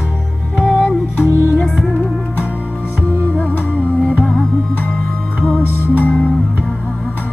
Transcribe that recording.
缘去的事，失落的梦，可惜。